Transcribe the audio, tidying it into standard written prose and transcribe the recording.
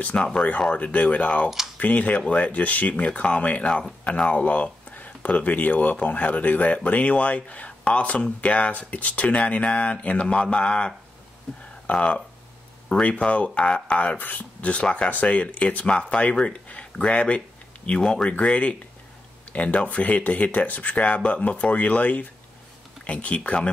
It's not very hard to do at all. If you need help with that, just shoot me a comment and I'll put a video up on how to do that. But anyway, awesome guys. It's $2.99 in the ModMyi repo. I just like I said, it's my favorite. Grab it. You won't regret it. And don't forget to hit that subscribe button before you leave. And keep coming.